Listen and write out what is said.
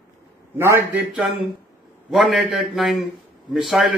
Naik Deepchand 1889 missile.